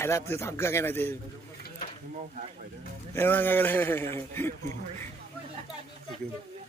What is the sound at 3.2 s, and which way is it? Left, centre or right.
A man's voice, centre.